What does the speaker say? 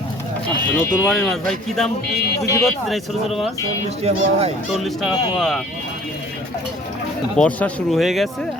আচ্ছা, নতুন বাড়ির মাছ ভাই কি দাম বিক্রি করছেন এই ছোটো ছোটো মাছ? 40 টাকা পোয়া। বর্ষা শুরু হয়ে গেছে।